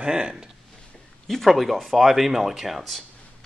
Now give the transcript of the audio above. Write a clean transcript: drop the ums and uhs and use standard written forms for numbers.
Hand. You've probably got 5 email accounts.